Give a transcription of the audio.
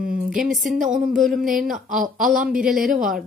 Gemisinde onun bölümlerini alan birileri vardı.